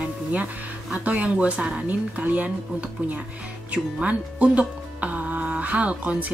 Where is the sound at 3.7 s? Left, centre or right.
Right.